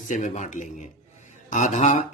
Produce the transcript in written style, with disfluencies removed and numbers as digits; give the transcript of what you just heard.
हिस्से में बांट लेंगे। आधा।